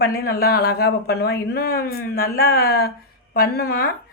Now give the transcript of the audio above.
பண்ணி நல்லா அழகாக பண்ணுவான். இன்னும் நல்லா பண்ணுவான்.